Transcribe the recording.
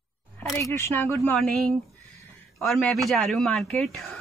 Hare Krishna, good morning. और मैं भी जा रही हूँ मार्केट।